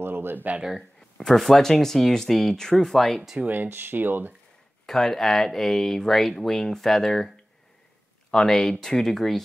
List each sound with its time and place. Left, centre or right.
0.0 s speech: right
0.6 s speech: centre
1.1 s speech: centre
3.3 s speech: right
4.8 s speech: centre